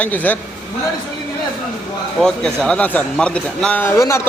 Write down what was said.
Thank you sir. முன்னாடி சொல்லியிருந்தீங்கன்னா எடுத்துட்டு வந்துருப்போம். Okay sir, அதான் சார் மறந்துட்டேன். நான் வேணா அடுத்த.